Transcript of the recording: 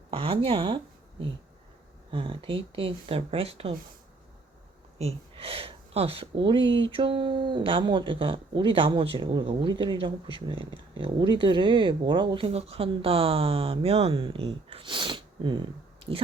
만약 예, they think the rest of 예, us, 우리 중 나머지, 그러니까 우리 나머지를 우리가 우리들이라고 보시면 되겠네요. 예, 우리들을 뭐라고 생각한다면